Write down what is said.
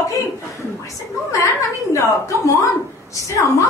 Talking. I said, no man, I mean, come on. She said, Amma,